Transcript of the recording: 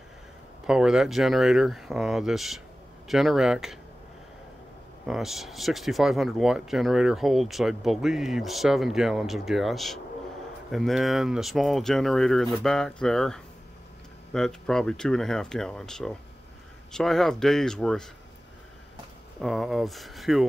Power that generator. This Generac 6,500 watt generator holds, I believe, 7 gallons of gas. And then the small generator in the back there, that's probably 2.5 gallons. So I have days worth of fuel.